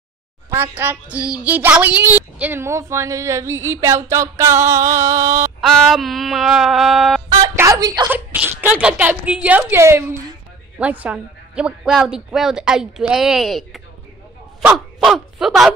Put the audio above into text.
My son, you were ground I drake. Fuck, fuck, fuck.